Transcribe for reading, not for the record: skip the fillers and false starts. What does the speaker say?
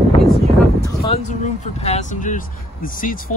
You can see you have tons of room for passengers. The seats fold.